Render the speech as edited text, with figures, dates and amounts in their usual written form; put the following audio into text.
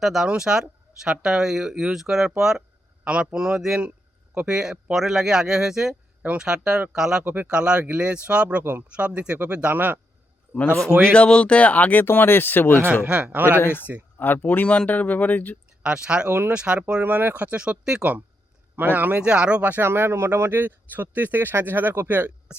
একটা দারুণ সার। সারটা ইউজ করার পর আমার 15 দিন কপি পরে লাগে আগে হয়েছে, এবং সারটার কালার, কপির কালার, গ্লেজ সব রকম, সব দিক থেকে কপির দানা। মানে তারপর সুবিধা বলতে আগে তোমার এসছে বলছো? হ্যাঁ, আমার আগে এসছে। আর পরিমাণটার ব্যাপারে? আর সার, অন্য সার পরিমাণের খরচা সত্যিই কম। মানে আমি যে আরও পাশে আমার মোটামুটি 36 থেকে 37 হাজার কপি।